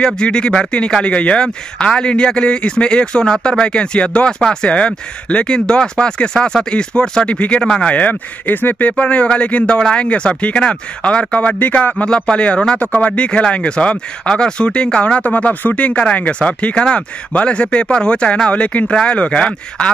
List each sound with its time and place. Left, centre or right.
0.0 s speech: centre
7.6 s speech: centre
7.9 s speech: left
8.9 s speech: left